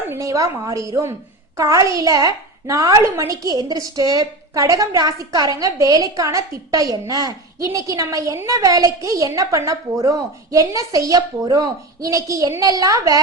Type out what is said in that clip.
நினைவா மாறிடும். காலையில 4 மணிக்கு எந்திரிச்சிட்டு கடகம் ராசிக்காரங்க வேலைக்கான திட்டம் என்ன, இன்னைக்கு நம்ம என்ன வேலைக்கு என்ன பண்ண போறோம், என்ன செய்ய போறோம், இன்னைக்கு என்னெல்லாம்.